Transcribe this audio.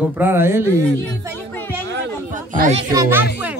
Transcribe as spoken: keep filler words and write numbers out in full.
Comprar a él y... Feliz cumpleaños me compró. Ay, qué bueno.